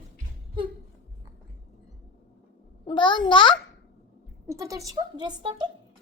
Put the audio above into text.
బాగుందా? ఇప్పుడు తుడుచుకో డ్రెస్ తోటి.